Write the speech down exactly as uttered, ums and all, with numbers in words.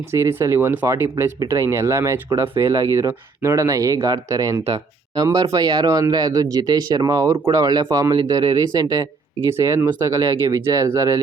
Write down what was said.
ಸೀರೀಸಲ್ಲಿ ಒಂದು forty plus ಬಿಟ್ಟರೆ ಇನ್ನೆಲ್ಲ ಮ್ಯಾಚ್ ಕೂಡ ಫೇಲ್ ಆಗಿದ್ರು. ನೋಡೋಣ ಹೇಗೆ ಆಡ್ತಾರೆ ಅಂತ. ನಂಬರ್ ಫೈವ್ ಯಾರು ಅಂದರೆ ಅದು ಜಿತೇಶ್ ಶರ್ಮಾ. ಅವರು ಕೂಡ ಒಳ್ಳೆ ಫಾರ್ಮಲ್ಲಿದ್ದಾರೆ. ರೀಸೆಂಟಾಗಿ ಸೈಯದ್ ಮುಷ್ತಾಕ್ ಅಲಿ ಹಾಗೆ ವಿಜಯ್ ಹಜಾರೆಯಲ್ಲಿ.